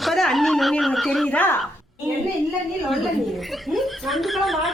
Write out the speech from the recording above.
இப்பதான் அண்ணி நொண்ணி உனக்கு தெரியுதா? என்ன இல்ல நீ லொல்ல நீ. வந்துக்கலாம்.